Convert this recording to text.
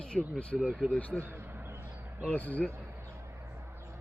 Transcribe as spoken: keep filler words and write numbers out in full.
Hiç yok mesela arkadaşlar. Al size.